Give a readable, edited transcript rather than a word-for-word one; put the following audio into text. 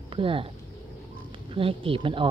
เพื่อให้กลีบมันออก